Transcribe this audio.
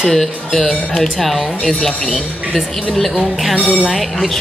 To the hotel is lovely. There's even a little candlelight.